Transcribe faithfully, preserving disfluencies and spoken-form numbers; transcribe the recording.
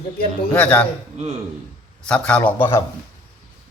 เปลี่ยนตรง เมื่ออาจารย์ เออ ซับขาหลอกบ่ครับ